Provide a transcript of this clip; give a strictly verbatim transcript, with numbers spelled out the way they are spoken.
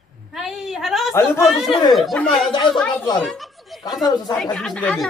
Hay haloos. Adi bur kusmine bur ma ada soo qaad saaray. Gacantaada soo saaxib xajmis.